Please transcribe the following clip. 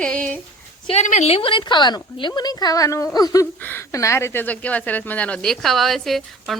શિવાની બેન, લીંબુ નહીં ખાવાનું, લીંબુ નહીં ખાવાનું. અને આ રીતે જો કેવા સરસ મજાનો દેખાવ આવે છે પણ.